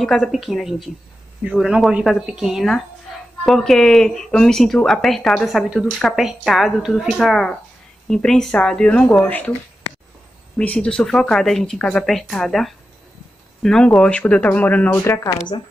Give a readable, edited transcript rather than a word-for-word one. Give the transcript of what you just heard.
De casa pequena, gente. Juro, eu não gosto de casa pequena, porque eu me sinto apertada, sabe? Tudo fica apertado, tudo fica imprensado e eu não gosto. Me sinto sufocada, gente, em casa apertada. Não gosto quando eu tava morando na outra casa.